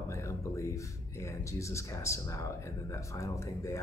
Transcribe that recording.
My unbelief, and Jesus casts him out. And then that final thing they